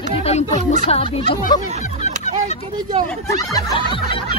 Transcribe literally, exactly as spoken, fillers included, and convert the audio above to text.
Nakita yung puwet mo sa video ko. Ay, kanino?